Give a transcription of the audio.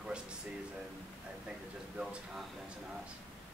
Course of the season, I think it just builds confidence in us.